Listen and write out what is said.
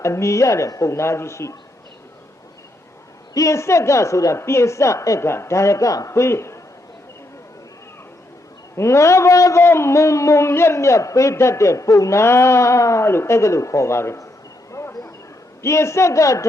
အမည်ရတဲ့ ပုဏ္ဏားကြီးရှိ။ ပဉ္စက္ကဆိုတာ ပဉ္စအဂ္ဂဒါယကပေး ငါးပါးသော မွန်မွန်မြတ်မြတ်ပေးတတ်တဲ့ ပုဏ္ဏားလို့ အဲ့ဒါလိုခေါ်ပါတယ်။ ပဉ္စက္က